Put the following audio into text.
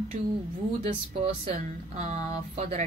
To woo this person for their